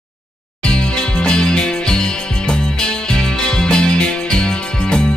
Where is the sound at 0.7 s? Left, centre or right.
Left.